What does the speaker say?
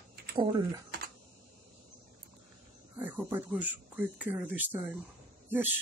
All. I hope it was quicker this time. Yes.